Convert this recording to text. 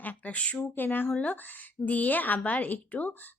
একটা শু কেনা হলো, দিয়ে আবার একটু।